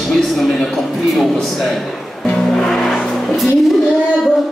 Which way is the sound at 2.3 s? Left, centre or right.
Centre.